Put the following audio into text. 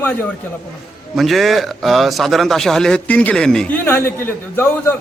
माझ्यावर केला पुन्हा. म्हणजे साधारणतः असे हल्ले हे तीन केले यांनी. तीन हल्ले केले होते. जाऊ जाऊ.